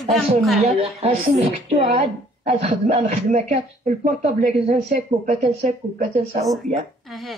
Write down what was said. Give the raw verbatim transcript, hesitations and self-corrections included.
أسونيا أسنفكتو عاد أخدم أنا خدمة كا ال portable اتن ça coupe اتن ça coupe اتن ça revient.